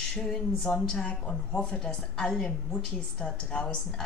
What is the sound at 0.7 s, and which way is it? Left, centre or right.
A woman's voice, centre.